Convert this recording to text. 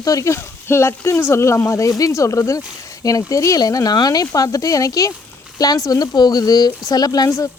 வரைக்கும் லக்குன்னு சொல்லலாமா, அதை எப்படின்னு சொல்கிறதுன்னு எனக்கு தெரியலை. ஏன்னா நானே பார்த்துட்டு எனக்கே பிளான்ஸ் வந்து போகுது. சில பிளான்ஸ்.